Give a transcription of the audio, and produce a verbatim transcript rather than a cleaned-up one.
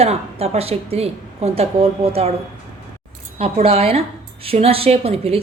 తన తపశ్శక్తిని కొంత కోల్పోతాడు. అప్పుడు ఆయన శునశ్శేపుని పిలిచి.